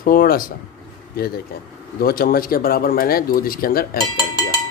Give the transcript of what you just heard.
थोड़ा सा, ये देखें 2 चम्मच के बराबर मैंने दूध इसके अंदर ऐड कर दिया।